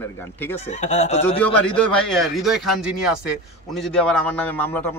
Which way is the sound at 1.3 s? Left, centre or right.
Centre.